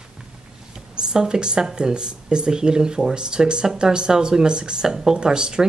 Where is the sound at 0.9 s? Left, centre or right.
Centre.